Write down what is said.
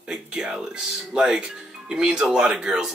A Gyalis. Like, it means a lot of girls